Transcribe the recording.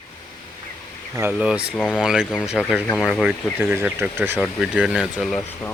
Hello, আসসালামু আলাইকুম। শখের খামার ফরিদপুর থেকে ছোট্ট একটা শর্ট ভিডিও নিয়ে চলে আসলাম।